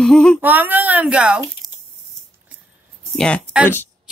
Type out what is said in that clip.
Well, I'm gonna let him go. Yeah. And